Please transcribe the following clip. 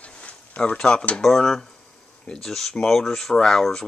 Over top of the burner, it just smolders for hours.